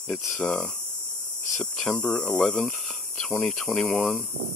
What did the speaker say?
It's September 11th, 2021.